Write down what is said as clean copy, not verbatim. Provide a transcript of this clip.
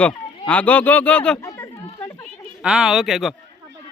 Go go go go go. Okay, go.